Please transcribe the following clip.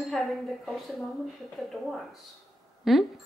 Having the cozy moment with the dogs.